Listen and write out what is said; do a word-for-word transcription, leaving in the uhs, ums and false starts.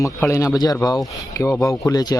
મગફળીના બજાર ભાવ કેવો ભાવ ખુલે છે.